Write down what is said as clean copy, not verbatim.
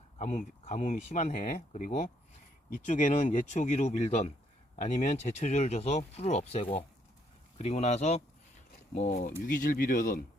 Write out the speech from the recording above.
가뭄이 심한 해. 그리고 이쪽에는 예초기로 밀던 아니면 제초제를 줘서 풀을 없애고, 그리고 나서 뭐 유기질 비료든.